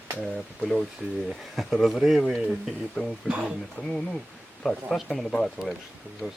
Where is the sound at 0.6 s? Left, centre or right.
Centre.